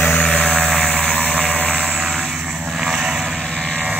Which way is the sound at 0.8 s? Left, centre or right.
Centre.